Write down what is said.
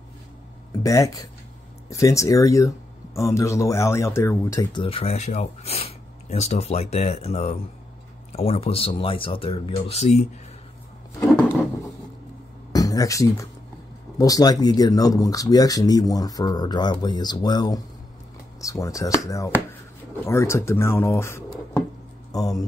Back fence area. There's a little alley out there where we take the trash out and stuff like that. And I want to put some lights out there to be able to see. Actually, most likely to get another one because we actually need one for our driveway as well. Just want to test it out. I already took the mount off.